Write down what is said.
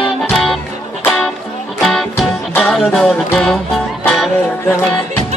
Da da da da da da da.